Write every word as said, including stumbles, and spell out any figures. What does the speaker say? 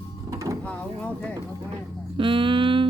เผาเฮาแท้เขาแท้ อืม